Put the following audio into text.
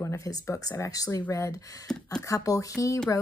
One of his books. I've actually read a couple. He wrote.